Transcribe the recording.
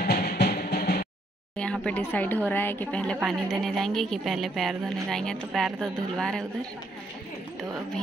यहाँ पे डिसाइड हो रहा है कि पहले पानी देने जाएंगे कि पहले पैर धोने जाएंगे। तो पैर तो धुलवा रहे उधर। तो अभी।